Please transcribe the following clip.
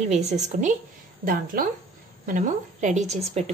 వేసేసుకుని దాంట్లో మనము రెడీ చేసి పెట్టు.